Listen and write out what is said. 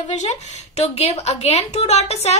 Division to give again two daughter cells.